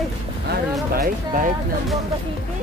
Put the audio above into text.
Ah, bike na. Zamboanga City.